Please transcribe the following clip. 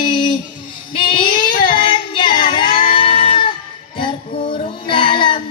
Di penjara, terkurung dalam.